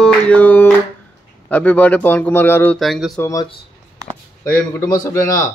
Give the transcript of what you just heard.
You. Happy birthday Pavan Kumar గారు, thank you so much. అలాగే మీ కుటుంబ సభ్యులైన.